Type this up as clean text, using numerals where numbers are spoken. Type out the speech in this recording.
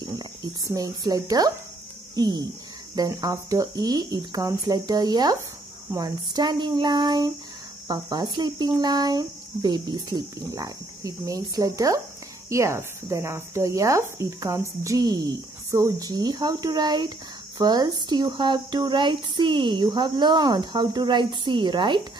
Line. It makes letter E. Then after E, it comes letter F. One standing line, Papa sleeping line, baby sleeping line. It makes letter F. Then after F, it comes G. So G, how to write? First you have to write C. You have learned how to write C, right?